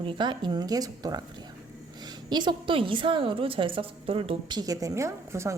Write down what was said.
우리가 임계속도라 그래요. 이 속도 이상으로 절석 속도를 높이게 되면 구성